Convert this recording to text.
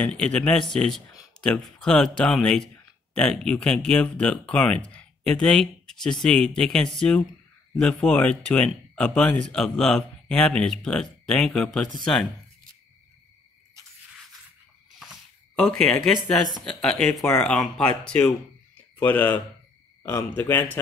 Is the message the club dominates that you can give the current. If they succeed, they can soon look forward to an abundance of love and happiness, plus the anchor plus the sun. Okay, I guess that's it for part 2 for the Grand.